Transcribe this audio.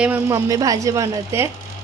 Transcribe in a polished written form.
मग मम्मी भाजी बनवते.